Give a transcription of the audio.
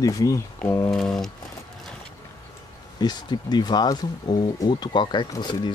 Vir com esse tipo de vaso ou outro qualquer que você